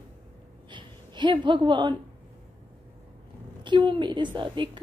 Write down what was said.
हे भगवान, क्यों मेरे साथ एक।